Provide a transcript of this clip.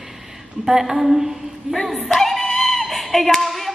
But we're excited. And y'all, we